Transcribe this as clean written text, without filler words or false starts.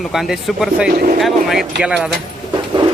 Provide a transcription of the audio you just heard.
कांदे super size आहे. काय भाव मागित गेला दादा?